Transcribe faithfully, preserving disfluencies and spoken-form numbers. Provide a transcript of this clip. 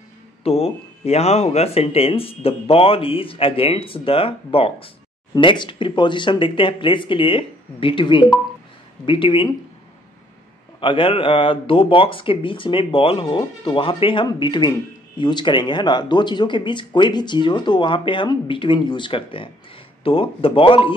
तो यहाँ होगा sentence the ball is against the box. Next preposition देखते हैं प्लेस के लिए, बिटवीन। बिटवीन अगर दो बॉक्स के बीच में बॉल हो तो वहाँ पे हम बिटवीन यूज करेंगे, है ना। दो चीज़ों के बीच कोई भी चीज़ हो तो वहाँ पे हम बिटवीन यूज करते हैं। तो the ball.